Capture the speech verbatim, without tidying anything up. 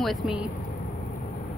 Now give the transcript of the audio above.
With me.